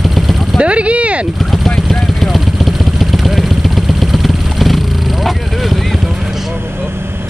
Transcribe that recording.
Do it again. I think Jamie, hey, all you got to do is ease on it and the bubble up.